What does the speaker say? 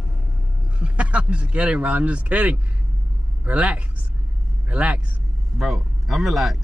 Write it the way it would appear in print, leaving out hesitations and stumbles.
I'm just kidding, bro. I'm just kidding. Relax. Relax. Bro, I'm relaxed.